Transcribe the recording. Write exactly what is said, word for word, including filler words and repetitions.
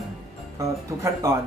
ก็ทุกขั้นตอน